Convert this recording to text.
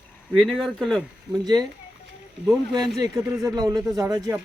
Vinegar कलम म्हणजे दोन कुयांचं एकत्र जर लावलं तर झाडाची.